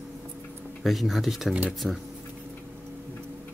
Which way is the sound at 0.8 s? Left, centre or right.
Centre.